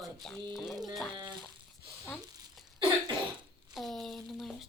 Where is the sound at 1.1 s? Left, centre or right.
Right.